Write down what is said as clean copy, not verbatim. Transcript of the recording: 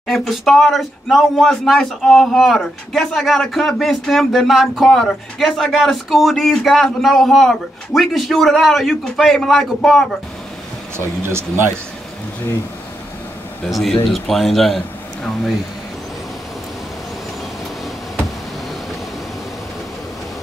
And for starters, no one's nicer or harder. Guess I gotta convince them that I'm Carter. Guess I gotta school these guys with no Harvard. We can shoot it out or you can fade me like a barber. So you just the nice. G. That's it, just plain Jane. On me.